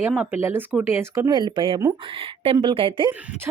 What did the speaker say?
మా పిల్లలు స్కూటీ వేసుకొని వెళ్ళిపోయాము టెంపుల్కి అయితే.